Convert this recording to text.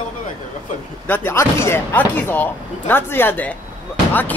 だって秋で、秋ぞ、夏やで、秋。